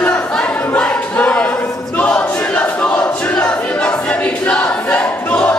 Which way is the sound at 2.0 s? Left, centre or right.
Centre.